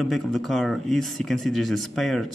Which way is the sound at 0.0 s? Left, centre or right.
Centre.